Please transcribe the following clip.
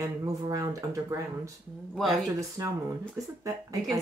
And move around underground after the snow moon. Isn't that? You can